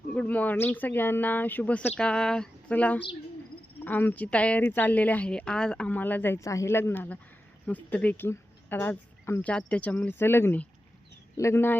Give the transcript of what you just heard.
Good morning सगळ्यांना, शुभ सकाळ. चला, आमची तयारी चाललेली आहे. आज आम्हाला जायचं आहे लग्नाला मस्तपैकी. आज आमच्या आत्याच्या मुलीचं लग्न आहे. लग्न आहे.